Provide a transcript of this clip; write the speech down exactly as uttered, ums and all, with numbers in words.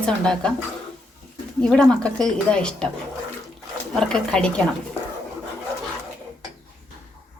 ഉണ്ടാക്കാം. ഇവിടെ മക്കൾക്ക് ഇതാ ഇഷ്ടം, അവർക്ക് കടിക്കണം.